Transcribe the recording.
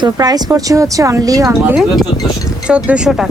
তো প্রাইস পড়ছে হচ্ছে অনলি 1400 টাকা।